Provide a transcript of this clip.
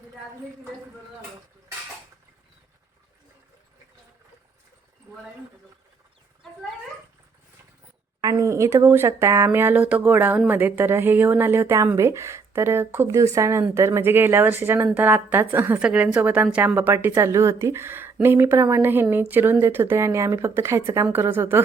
अजून एक दिली असती बरं झालं असतं. गोड आहे म्हणते तो. कसला आहे रे? आणि इथं बघू शकता, आम्ही आलो होतो गोडाऊनमध्ये, तर हे घेऊन आले होते आंबे. तर खूप दिवसानंतर, म्हणजे गेल्या वर्षाच्या नंतर आत्ताच सगळ्यांसोबत आमची आंबा पार्टी चालू होती. नेहमीप्रमाणे ह्यांनी चिरून देत होते आणि आम्ही फक्त खायचं काम करत होतो.